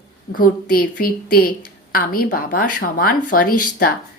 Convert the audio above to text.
ঘুরতে ফিরতে আমি বাবা সমান ফরিস্তা।